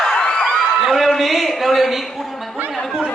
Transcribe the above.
เร็วๆนี้เร็วๆนี้พูดทำไมพูดยังไม่พูด